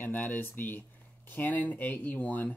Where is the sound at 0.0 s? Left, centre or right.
Left.